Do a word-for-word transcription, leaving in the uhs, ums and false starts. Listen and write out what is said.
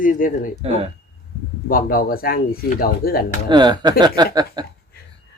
เด้อตัวนี้ เออ บอกเดาก็สร้างนี่ซื้อเดาคือกันแล้ว เออ